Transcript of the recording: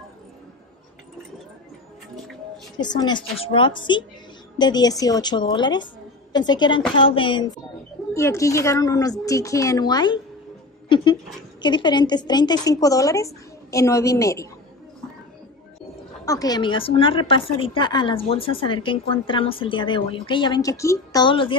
¿Qué son estos? Roxy de 18 dólares. Pensé que eran Calvin. Y aquí llegaron unos DKNY. Qué diferentes, 35 dólares en 9 y medio. Ok, amigas, una repasadita a las bolsas a ver qué encontramos el día de hoy. Ok, ya ven que aquí todos los días.